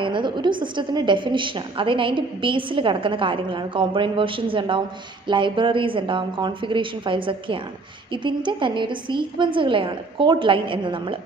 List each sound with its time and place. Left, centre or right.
0.0 s a woman's voice: centre